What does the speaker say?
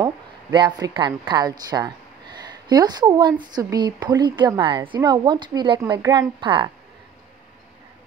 The African culture. He also wants to be polygamous. I want to be like my grandpa.